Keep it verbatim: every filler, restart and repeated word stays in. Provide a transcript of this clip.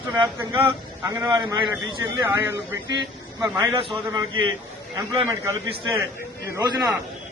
వ్యాప్తంగా అంగన్వాడీ మహిళా టీచర్లు ఆయాలను పెట్టి మరి మహిళా సోదరులకి ఎంప్లాయ్మెంట్ కల్పిస్తే ఈ రోజున.